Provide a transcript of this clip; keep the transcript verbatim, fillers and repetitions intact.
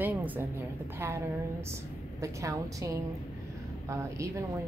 Things in there, the patterns, the counting, uh, even when